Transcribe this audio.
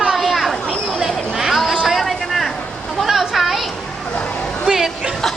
อ่ะไม่มีเลยเห็นไหม แล้วใช้อะไรกันอ่ะ ของพวกเราใช้ วิด